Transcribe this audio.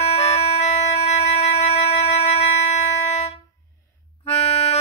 (no speech)